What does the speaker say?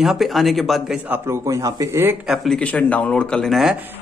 यहाँ पे आने के बाद गाइस आप लोगों को यहाँ पे एक एप्लीकेशन डाउनलोड कर लेना है।